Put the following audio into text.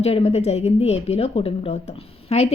చేయడం అయితే జరిగింది ఏపీలో కూటమి ప్రభుత్వం. అయితే.